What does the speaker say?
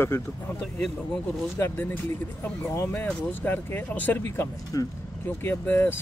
फिर तो। हाँ, तो ये लोगों को रोजगार देने के लिए अब गांव में रोजगार के अवसर भी कम है, क्योंकि अब।